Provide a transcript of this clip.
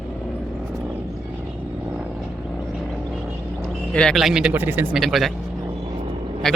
এরা একটা line maintain করছে, ডিস্টেন্স মেনটেন করে যায়। একদম।